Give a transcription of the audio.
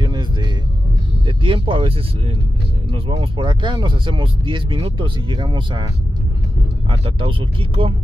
De tiempo, a veces nos vamos por acá, nos hacemos 10 minutos y llegamos a Tatauzokiko.